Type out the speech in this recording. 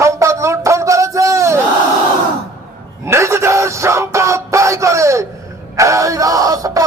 সম্পদ লুণ্ঠন করেছে? নিজেদের সম্পদ ব্যয় করে এই রাজপথ।